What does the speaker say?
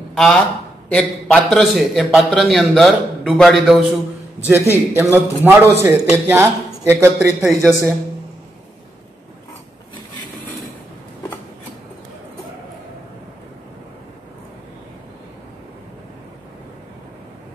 આ એક પાત્ર છે એ પાત્રની અંદર ડુબાડી દઉં છું, જેથી એમનો ધુમાડો છે તે ત્યાં એકત્રિત થઈ જશે.